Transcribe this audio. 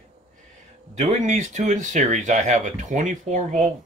Doing these two in series, I have a 24 volt